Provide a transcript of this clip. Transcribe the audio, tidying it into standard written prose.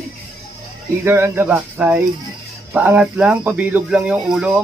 Either on the back side. Paangat lang, pabilog lang yung ulo.